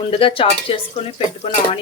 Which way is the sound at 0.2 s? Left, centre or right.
Left.